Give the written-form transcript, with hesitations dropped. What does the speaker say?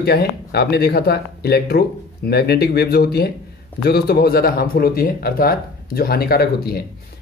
क्या है, आपने देखा था इलेक्ट्रोमैग्नेटिक वेव जो होती है जो दोस्तों बहुत ज़्यादा हार्मफुल होती है, अर्थात जो हानिकारक होती है।